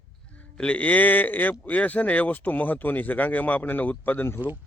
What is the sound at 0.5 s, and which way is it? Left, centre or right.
Speech, left.